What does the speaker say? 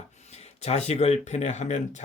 자식을 편애하면